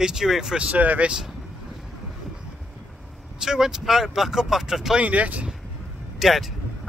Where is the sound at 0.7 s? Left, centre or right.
Right.